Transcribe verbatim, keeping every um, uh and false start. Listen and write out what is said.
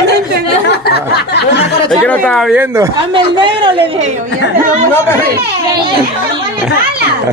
Es que no estaba viendo. Dame el negro, le dije yo. No, pero...